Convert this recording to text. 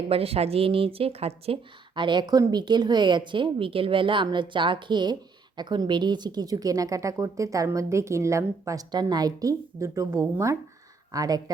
একবারে সাজিয়ে নিয়েছে, খাচ্ছে। আর এখন বিকেল হয়ে গেছে, বিকেলবেলা আমরা চা খেয়ে এখন বেরিয়েছি কিছু কেনাকাটা করতে। তার মধ্যে কিনলাম 5টা নাইটি, দুটো বৌমার আর একটা।